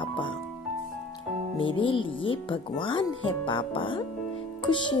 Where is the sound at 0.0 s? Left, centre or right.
Centre.